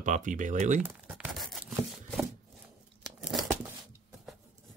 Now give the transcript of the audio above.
Off eBay lately.